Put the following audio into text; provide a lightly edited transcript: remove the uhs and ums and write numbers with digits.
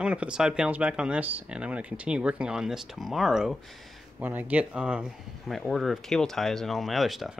I'm going to put the side panels back on this, and I'm going to continue working on this tomorrow when I get my order of cable ties and all my other stuff.